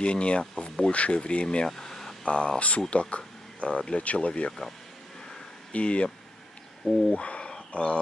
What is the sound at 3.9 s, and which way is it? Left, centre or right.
Speech, left.